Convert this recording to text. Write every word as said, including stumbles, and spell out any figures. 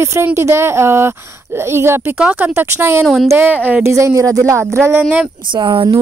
Different ಇದೆ. ಈಗ peacock ಅಂದ ತಕ್ಷಣ ಏನು ಒಂದೇ ಡಿಸೈನ್ ಇರೋದಿಲ್ಲ, ಅದರಲ್ಲೇ.